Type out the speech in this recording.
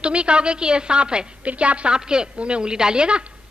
तुम ही कहोगे कि ये सांप है, फिर क्या आप सांप के मुंह में उंगली डालिएगा?